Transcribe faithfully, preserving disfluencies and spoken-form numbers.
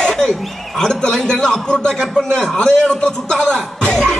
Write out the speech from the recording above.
அடுத்த லைன் தெரியல, அப்புறட்டா கட் பண்ணு. அதே இடத்துல சுத்தாத.